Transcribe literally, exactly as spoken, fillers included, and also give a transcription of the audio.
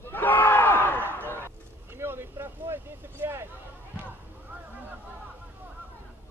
Семен, и штрафной здесь цепляй.